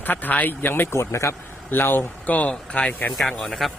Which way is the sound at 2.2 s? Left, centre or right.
Left.